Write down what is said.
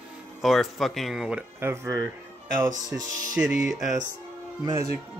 Or fucking whatever else his shitty ass magic.